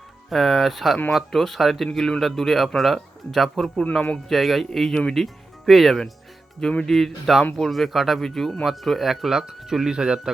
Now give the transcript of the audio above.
মাত্র 3.5 কিলোমিটার দূরে আপনারা জাফরপুর নামক জায়গায় এই জমিটি পেয়ে যাবেন। জমিটির দাম পড়বে কাঠা পিছু মাত্র 1,40,000 টাকা।